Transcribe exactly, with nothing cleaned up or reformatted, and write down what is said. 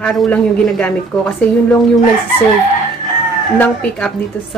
Araw lang yung ginagamit ko kasi yun lang yung nagsiserve ng pick up dito sa